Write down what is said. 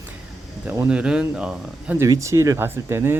오늘은 현재 위치를 봤을 때는